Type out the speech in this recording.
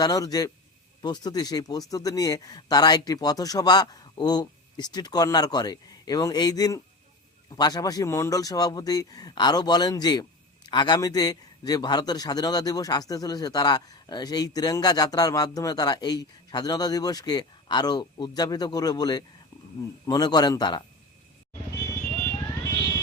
সাজানোর যে প্রস্তুতি, সেই প্রস্তুতি নিয়ে তারা একটি পথসভা ও স্ট্রিট কর্নার করে। এবং এই দিন পাশাপাশি মণ্ডল সভাপতি আরও বলেন যে আগামীতে যে ভারতের স্বাধীনতা দিবস আসতে চলেছে, তারা সেই তিরঙ্গা যাত্রার মাধ্যমে তারা এই স্বাধীনতা দিবসকে আরও উদযাপিত করবে বলে মনে করেন তারা।